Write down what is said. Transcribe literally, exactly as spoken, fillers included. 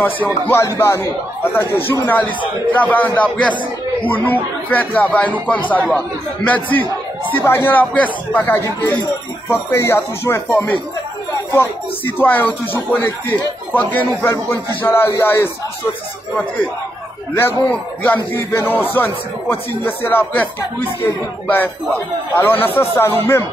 Se yon dwa li ba nou, antanke jounalis, travayan de la presse, pou nou fè travay nou kòm sa dwa. Men di, si pa gen la presse, pa ka gen peyi. Fòk peyi a toujou enfòme. Fòk sitwayen yo toujou konekte. Fòk gen nouvèl pou konn ki jan lari a ye, si pou soti, si pou antre. Lè gon dram ki rive nan yon zòn, si pou kontinye, se la presse ki pou riske vi pou bay enfo a. Alò nan sans sa nou menm.